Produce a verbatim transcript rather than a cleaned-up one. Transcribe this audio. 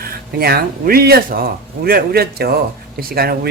그냥 울려서 우려, 우렸죠. 몇 시간을.